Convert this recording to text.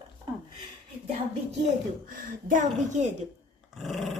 Dá o brinquedo, dá o brinquedo.